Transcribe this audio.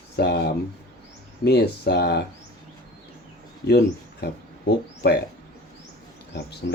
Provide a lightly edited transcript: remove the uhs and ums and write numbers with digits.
3 เมษายนครับ 68 ครับสำหรับ